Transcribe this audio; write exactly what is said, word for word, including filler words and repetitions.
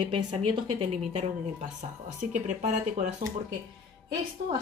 pensamientos que te limitaron en el pasado. Así que prepárate, corazón, porque esto